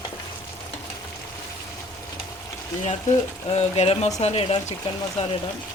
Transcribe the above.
ഇതിനകത്ത് ഗരം മസാല ഇടാം, ചിക്കൻ മസാല ഇടാം.